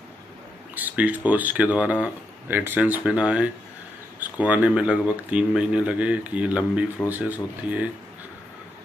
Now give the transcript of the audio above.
Speed post के द्वारा AdSense pin आए। इसको आने में लगभग 3 महीने लगे कि ये लंबी प्रोसेस होती है।